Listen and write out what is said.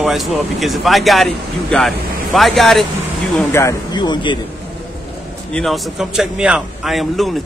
As well, because if I got it, you got it. If I got it, you gonna got it. You gonna get it. You know, so come check me out. I am Luna.